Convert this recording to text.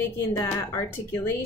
Making that articulation.